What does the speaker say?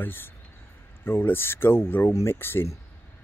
They're all at school, they're all mixing.